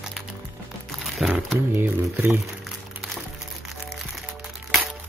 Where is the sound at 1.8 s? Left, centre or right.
Right.